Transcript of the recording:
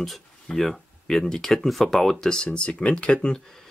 Und hier werden die Ketten verbaut, das sind Segmentketten.